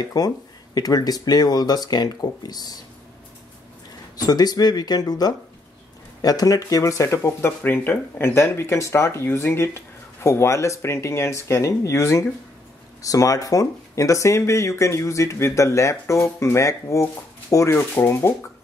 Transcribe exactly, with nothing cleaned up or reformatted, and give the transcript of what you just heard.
Icon, it will display all the scanned copies. So this way we can do the Ethernet cable setup of the printer, and then we can start using it for wireless printing and scanning using smartphone. In the same way you can use it with the laptop, MacBook or your Chromebook.